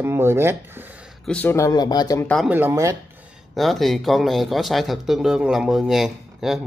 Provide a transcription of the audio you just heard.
10m, cứ số 5 là 385m. Đó thì con này có size thật tương đương là 10.000 nha.